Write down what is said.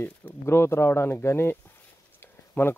Growth రావడానికి కానీ మనకు.